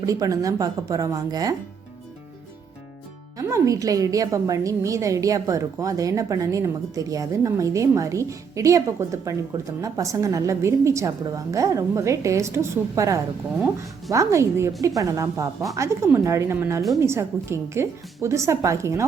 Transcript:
எப்படி பண்ணுதான் பார்க்க போகிறோம் வாங்க. நம்ம வீட்டில் இடியாப்பம் பண்ணி மீத இடியாப்பம் இருக்கும். அதை என்ன பண்ணனே நமக்கு தெரியாது. நம்ம இதே மாதிரி இடியாப்பம் கொத்து பண்ணி கொடுத்தோம்னா பசங்க நல்லா விரும்பி சாப்பிடுவாங்க. ரொம்பவே டேஸ்ட்டும் சூப்பராக இருக்கும். வாங்க இது எப்படி பண்ணலாம் பார்ப்போம். அதுக்கு முன்னாடி நம்ம நல்லூர் நிசா குக்கிங்க்கு புதுசாக பார்க்கிங்கன்னா